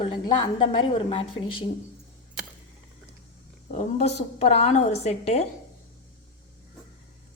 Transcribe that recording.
சொல்கிறீங்களா, அந்த மாதிரி ஒரு மேட் ஃபினிஷிங். ரொம்ப சூப்பரான ஒரு செட்டு.